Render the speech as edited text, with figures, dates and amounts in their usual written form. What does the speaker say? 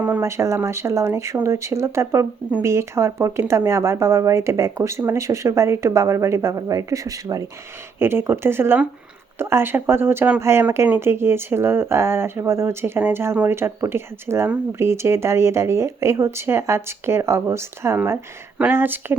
মাশাআল্লাহ মাশাআল্লাহ অনেক সুন্দর ছিল। তারপর বিয়ে খাওয়ার পর কিন্তু আমি আবার বাবার বাড়িতে ব্যাক করছি, মানে শ্বশুর বাড়ি একটু বাবার বাড়ি, বাবার বাড়ি একটু শ্বশুর বাড়ি, এটাই করতেছিলাম। তো আসার পথে হচ্ছে আমার ভাই আমাকে নিতে গিয়েছিল, আর আসার পথে হচ্ছে এখানে ঝালমুড়ি চটপটি খাচ্ছিলাম ব্রিজে দাঁড়িয়ে দাঁড়িয়ে। এই হচ্ছে আজকের অবস্থা আমার, মানে আজকের।